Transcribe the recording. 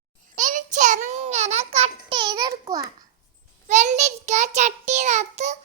ഇനി ചെറുങ്ങനെ കട്ട് ചെയ്തെടുക്കുക. വെള്ളരിക്ക ചട്ടിനകത്ത്.